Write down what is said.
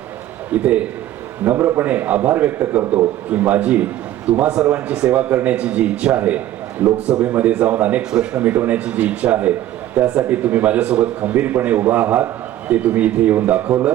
इथे नम्रपणे आभार व्यक्त करतो की माझी तुम्हा सर्वांची सेवा करण्याची जी इच्छा आहे, लोकसभेमध्ये जाऊन अनेक प्रश्न मिटवण्याची जी इच्छा आहे, त्यासाठी तुम्ही माझ्यासोबत खंबीरपणे उभा आहात, ते तुम्ही इथे येऊन दाखवलं.